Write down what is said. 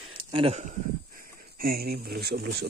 Aduh. Ini belusuk-belusuk.